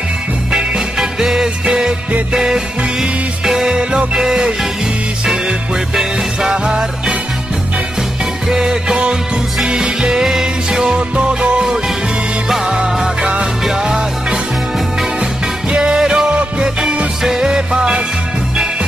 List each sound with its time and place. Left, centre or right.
0.5 s music: centre
6.5 s music: centre
8.5 s music: centre
15.7 s music: centre